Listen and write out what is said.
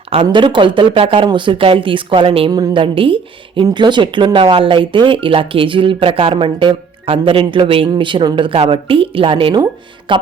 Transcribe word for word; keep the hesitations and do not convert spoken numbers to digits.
అందరూ కొలతల ప్రకారం ఉసిరికాయలు తీసుకోవాలని ఏముందండి, ఇంట్లో చెట్లున్న వాళ్ళైతే ఇలా కేజీల ప్రకారం అంటే అందరింట్లో వేయింగ్ మిషన్ ఉండదు కాబట్టి ఇలా నేను.